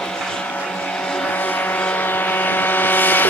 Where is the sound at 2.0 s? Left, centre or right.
Left.